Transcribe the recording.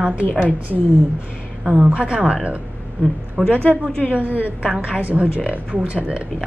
然后第二季，快看完了。我觉得这部剧就是刚开始会觉得铺陈的比较。